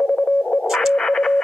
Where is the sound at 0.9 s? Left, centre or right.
Centre.